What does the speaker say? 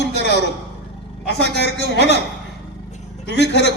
करा आरोप, असा कार्यक्रम होणार. तुम्ही खरं.